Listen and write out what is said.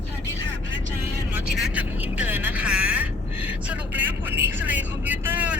สวัสดีค่ะพระอาจารย์หมอจิระจากมุกอินเตอร์นะคะ สรุปแล้วผลเอ็กซเรย์คอมพิวเตอร์